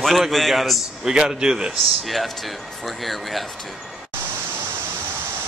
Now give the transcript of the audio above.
I feel like we gotta do this. You have to. If we're here, we have to.